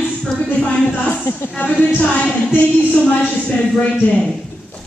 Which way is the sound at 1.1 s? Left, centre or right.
Left.